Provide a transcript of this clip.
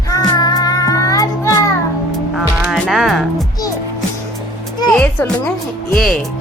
ஆனா. ஏ சொல்லுங்க. ஏ.